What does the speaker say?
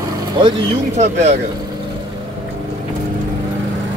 Heute Jugendherberge.